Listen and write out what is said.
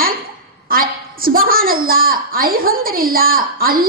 சுபஹானல்லாஹ், அல்ஹம்துலில்லாஹ்,